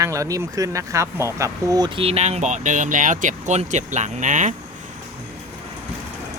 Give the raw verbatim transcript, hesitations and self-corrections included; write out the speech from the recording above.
นั่งแล้วนิ่มขึ้นนะครับ เหมาะกับผู้ที่นั่งเบาะเดิมแล้วเจ็บก้นเจ็บหลังนะ